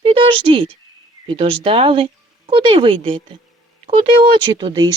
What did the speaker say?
Підождіть. Підождали. Куди ви йдете? Куди очі, туди й.